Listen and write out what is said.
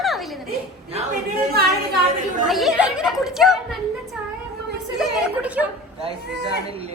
ആവില്ലേ നിനക്ക്? അയ്യേ, ഇതെങ്ങനെ കുടിക്കും? നല്ല ചായ. ഇതെങ്ങനെ കുടിക്കും? Guys, ഇതാണ്.